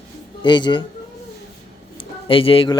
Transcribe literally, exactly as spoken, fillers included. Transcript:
এই যে এই যে এইগুলা।